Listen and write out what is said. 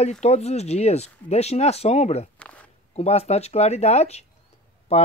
Todos os dias, deixe na sombra, com bastante claridade, para